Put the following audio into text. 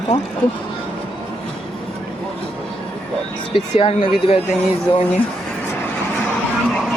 Парку. В спеціально відведеній зоні.